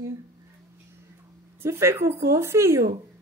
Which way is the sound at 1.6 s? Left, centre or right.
Right.